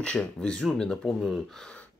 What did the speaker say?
В Изюме, напомню,